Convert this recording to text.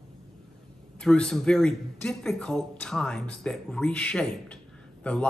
Through some very difficult times that reshaped the